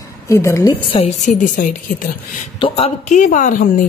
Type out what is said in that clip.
इधरली side सीधी side की तरफ। तो अब की बार हमने।